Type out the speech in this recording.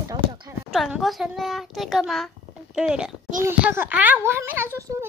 找找看啊，转过身了呀，这个吗？对的，你下课啊，我还没拿出书。